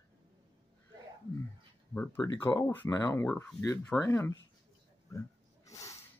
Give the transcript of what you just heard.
We're pretty close now. We're good friends.